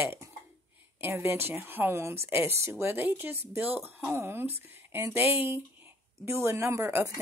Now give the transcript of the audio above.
At Invention Homes as to where they just build homes and they do a number of